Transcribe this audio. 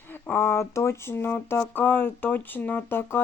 А, точно така, точно така.